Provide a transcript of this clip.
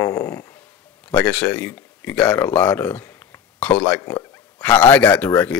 Like I said, you got a lot of like how I got the record.